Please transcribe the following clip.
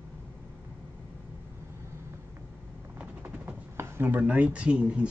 Number 19, he's